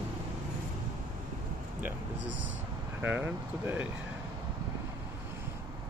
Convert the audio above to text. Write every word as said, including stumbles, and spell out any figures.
Yeah, this is her today.